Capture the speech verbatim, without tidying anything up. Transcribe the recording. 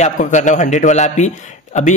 आपको करना है हंड्रेड वाला ऐप ही। अभी।